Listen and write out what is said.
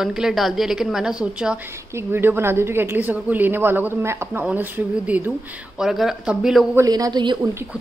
के लिए डाल दिया, लेकिन मैंने सोचा कि एक वीडियो बना दी थी कि एटलीस्ट अगर कोई लेने वाला होगा तो मैं अपना ऑनेस्ट रिव्यू दे दूँ, और अगर तब भी लोगों को लेना है तो ये उनकी खुद।